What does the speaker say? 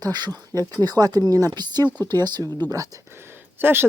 Та що, як не хватить мені на підстілку, то я собі буду брати. Це ще.